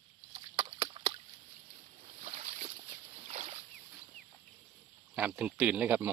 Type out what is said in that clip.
น้ำตื้นๆเลยครับ